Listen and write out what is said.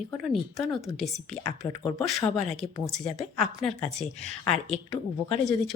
কোনো নিত্য নতুন রেসিপি আপলোড করব, সবার আগে পৌঁছে যাবে আপনার কাছে। আর একটু উপকারে যদি।